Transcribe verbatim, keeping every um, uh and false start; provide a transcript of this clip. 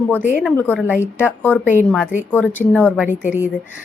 போதே நம்மளுக்கு ஒரு லைட்டாக ஒரு பெயின் மாதிரி ஒரு சின்ன ஒரு வலி தெரியுது.